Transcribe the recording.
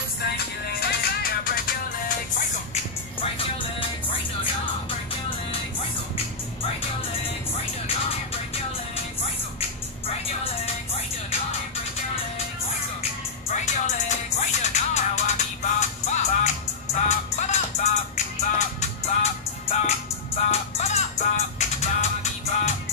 Stanky leg. Now break your legs. Break 'em. Break your legs. Break the knob. Break your legs. Break 'em. Break your legs. Break the knob. Break your legs. Break 'em. Break your legs. Break the knob. Break your legs. Break 'em. Break your legs. Break the knob. Now I be bop, bop, bop, bop, bop, bop, bop, bop, bop, bop, bop, bop, bop, bop.